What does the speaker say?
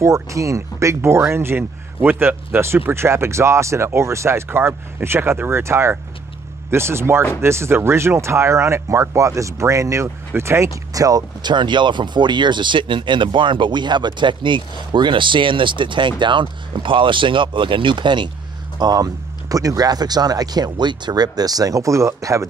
14 big bore engine with the SuperTrapp exhaust and an oversized carb. And check out the rear tire. This is Mark. This is the original tire on it. Mark bought this brand new. The tank turned yellow from 40 years of sitting in the barn, but we have a technique. We're gonna sand this tank down and polish thing up like a new penny. Put new graphics on it. I can't wait to rip this thing. Hopefully we'll have a